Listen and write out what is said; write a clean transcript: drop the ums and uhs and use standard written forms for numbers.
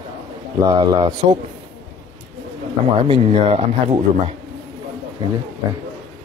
Là xốp. Năm ngoái mình ăn hai vụ rồi mà. Đây.